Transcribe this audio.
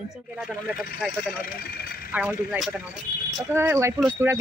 Gela donam lékapé aipé kénodung. Arang dugla aipé kénodung. Odokké aipé lostura.